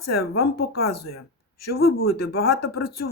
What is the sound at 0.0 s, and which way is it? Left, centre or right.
Speech, left.